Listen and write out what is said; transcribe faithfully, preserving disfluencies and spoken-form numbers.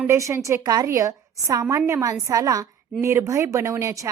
फाउंडेशनचे कार्य सामान्य माणसाला निर्भय बनवण्याचे.